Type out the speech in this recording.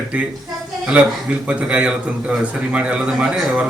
ಕಟ್ಟಿ ಎಲ್ಲ ಬಿಲ್ ಪತ್ರಿಕೆ ಎಲ್ಲ ತಂದು ಸರಿ ಮಾಡಿ ಎಲ್ಲದು ಮಾಡಿ.